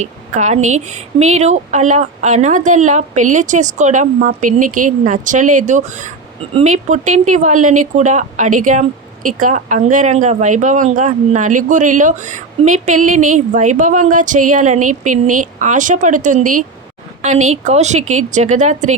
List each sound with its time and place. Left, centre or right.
0.0 s speech: right